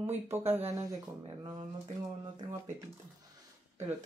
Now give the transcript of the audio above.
Muy pocas ganas de comer, no tengo apetito. Pero